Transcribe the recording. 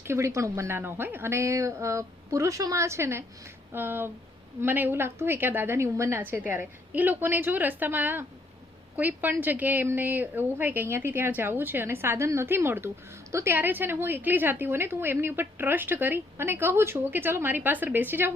કેવડી પણ ઉંમરના ન હોય. અને પુરુષોમાં છે ને, મને એવું લાગતું હોય કે આ દાદાની ઉંમરના છે, ત્યારે એ લોકોને જો રસ્તામાં કોઈ પણ જગ્યાએ એમને એવું હોય કે અહીંયાથી ત્યાં જવું છે અને સાધન નથી મળતું, તો ત્યારે છે ને હું એકલી જતી હોય ને, તો હું એમની ઉપર ટ્રસ્ટ કરી અને કહું છું કે ચલો, મારી પાસે બેસી જાઓ.